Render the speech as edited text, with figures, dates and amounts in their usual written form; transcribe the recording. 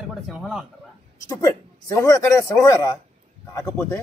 కూడా సింహంలా ఉంటారా? స్టూపిడ్, సింహం ఎక్కడే సింహమేరా, కాకపోతే.